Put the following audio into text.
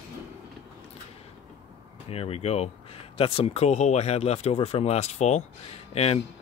Here we go. That's some coho I had left over from last fall. And